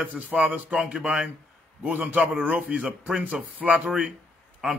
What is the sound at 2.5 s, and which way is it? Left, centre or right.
Speech, right.